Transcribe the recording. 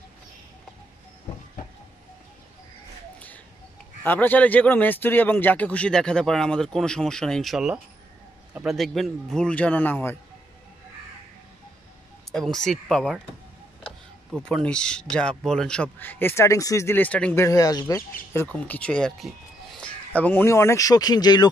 আপনারা চাইলে যে কোনো মিস্ত্রি এবং যাকে খুশি দেখাতে পারেন, আমাদের কোনো সমস্যা নেই ইনশাল্লাহ। আপনারা দেখবেন ভুল যেন না হয়। এবং সিট পাওয়ার উপর নিচ যা বলেন সব, স্টার্টিং সুইচ দিলে স্টার্টিং বের হয়ে আসবে, এরকম কিছু আর কি। এবং উনি অনেক শৌখিন, যেই লোক।